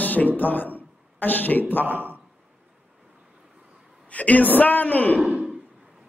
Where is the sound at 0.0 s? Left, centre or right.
Left.